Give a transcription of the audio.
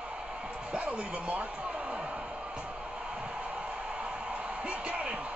That'll leave a mark. He got him.